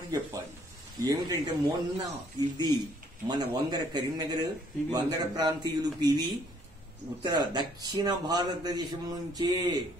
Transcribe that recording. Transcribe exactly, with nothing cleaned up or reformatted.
చెప్పాలి ఏమిటంటే మొన్న ఇది మన వంగర కరీంనగర్ వంగర ప్రాంతీయులు పివి ఉత్తర దక్షిణ భారతదేశం నుంచే.